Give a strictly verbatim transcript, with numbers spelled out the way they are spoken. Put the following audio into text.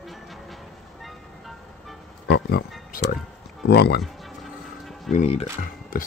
Oh, no, sorry. Wrong one. We need this.